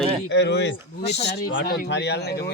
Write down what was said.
એ રોહિત, વાટો થાળી હાલ ને ગમે.